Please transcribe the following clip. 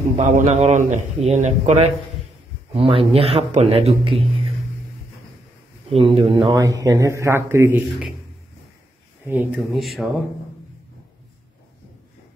Babona goronne, iyen ekkore manye happonne dokke. Hintu noi, ene prakritik. Ei tumi so.